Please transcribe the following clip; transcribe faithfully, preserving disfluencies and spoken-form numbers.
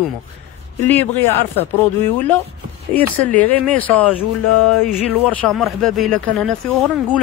اللي يبغي يعرفه produit ولا يرسل لي غير message ولا يجي للورشه، مرحبا به. الا كان هنا في وهران نقول.